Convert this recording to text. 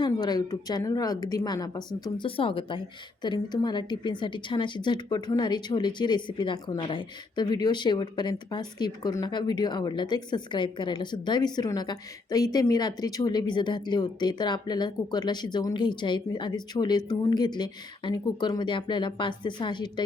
बोरा YouTube चॅनलवर अगदी मनापासून तुमचं स्वागत आहे. तर मी तुम्हाला टिफिनसाठी छान अशी झटपट होणारी छोलेची रेसिपी दाखवणार आहे. तर व्हिडिओ शेवटपर्यंत पहा, स्किप करू नका. व्हिडिओ आवडला तर एक सबस्क्राईब करायला सुद्धा विसरू नका. तर इथे मी रात्री छोले भिजत घातले होते, तर आपल्याला कुकरला शिजवून घ्यायचे आहेत. मी आधीच छोले धुवून घेतले आणि कुकरमध्ये आपल्याला 5 ते 6 शिट्ट्या.